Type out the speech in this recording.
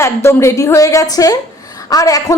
একদম রেডি হয়ে গেছে। আর এখন